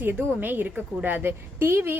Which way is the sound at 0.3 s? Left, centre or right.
Right.